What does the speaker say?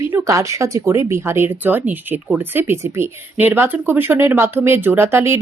বিভিন্ন কারসাজি করে বিহারের জয় নিশ্চিত করেছে বিজেপি। নির্বাচন কমিশনের মাধ্যমে জোড়াতালির।